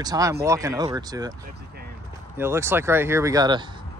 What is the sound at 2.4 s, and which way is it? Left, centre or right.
Speech, centre.